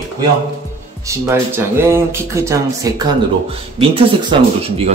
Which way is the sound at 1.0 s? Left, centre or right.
Centre.